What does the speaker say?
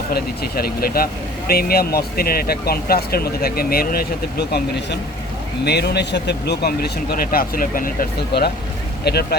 অফারে দিচ্ছি এই শাড়িগুলো। এটা প্রিমিয়াম মসলিনের, এটা কন্ট্রাস্টের মধ্যে থাকবে, মেরুনের সাথে ব্লু কম্বিনেশন, মেরুনের সাথে ব্লু কম্বিনেশন করে। এটা আঁচলের প্যানেল টার্সেল করা। এটার প্রাইস।